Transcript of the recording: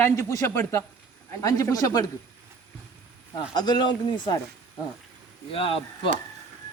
5 pushup എടുത്ത, 5 pushup എടുക്ക്. അതെല്ലാം നമുക്ക് നിസ്സാരം. ആ, യാ അപ്പ.